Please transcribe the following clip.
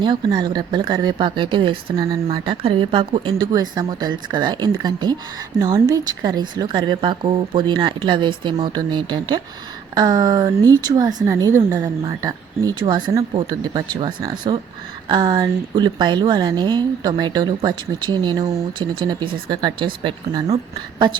ఒక 4 రెబ్బలు కరివేపాకు అయితే వేస్తున్నాను అనమాట. కరివేపాకు ఎందుకు వేస్తామో తెలుసు కదా, ఎందుకంటే నాన్ వెజ్ కర్రీస్లో కరివేపాకు పుదీనా ఇట్లా వేస్తే ఏమవుతుంది ఏంటంటే నీచు వాసన అనేది ఉండదన్నమాట. నీచు వాసన పోతుంది, పచ్చి వాసన. సో ఉల్లిపాయలు అలానే టొమాటోలు పచ్చిమిర్చి నేను చిన్న చిన్న పీసెస్గా కట్ చేసి పెట్టుకున్నాను. పచ్చి.